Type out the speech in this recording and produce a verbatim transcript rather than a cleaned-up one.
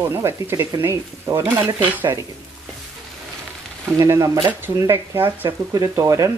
ഒന്ന് വറ്റിച്ചെടുക്കുന്ന ഈ തോരൻ നല്ല ടേസ്റ്റായിരിക്കും. അങ്ങനെ നമ്മുടെ ചുണ്ടയ്ക്ക ചക്കക്കുരു തോരൻ.